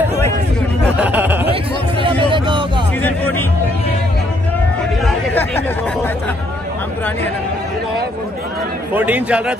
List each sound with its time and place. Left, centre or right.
0.9 s a sound: centre
1.5 s chatter: centre
2.3 s music: centre
3.0 s music: centre
5.0 s a sound: centre
8.9 s a man's voice: centre